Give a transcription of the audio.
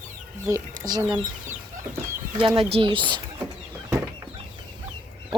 Виженем. Я надіюсь.